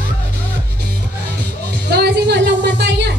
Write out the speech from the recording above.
Rồi xin mời lòng bàn tay nhá.